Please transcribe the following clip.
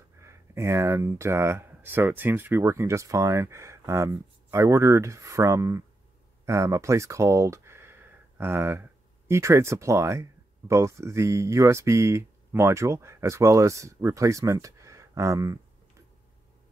And so it seems to be working just fine. I ordered from a place called eTrade Supply, both the USB module as well as replacement